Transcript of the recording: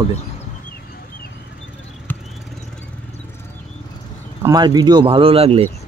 হবে। আমার ভিডিও ভালো লাগলে।